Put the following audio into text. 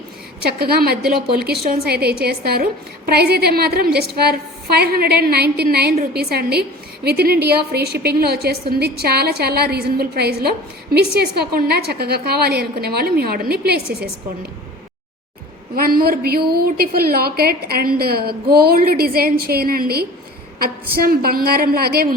చక్కగా మధ్యలో పొల్కి స్టోన్స్ అయితే చేస్తారు. ప్రైస్ అయితే మాత్రం just for ₹599 అండి. With in India free షిప్పింగ్లో వచ్చేస్తుంది. చాలా చాలా రీజనబుల్ ప్రైస్లో. మిస్ చేసుకోకుండా చక్కగా కావాలి అనుకునే వాళ్ళు మీ ఆర్డర్ని ప్లేస్ చేసేసుకోండి. One more beautiful locket and gold design chain అండి. అచ్చం బంగారం లాగే.